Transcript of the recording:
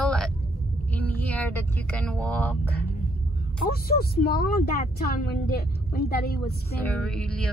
In here that you can walk. Also small that time when Daddy was spinning. So really.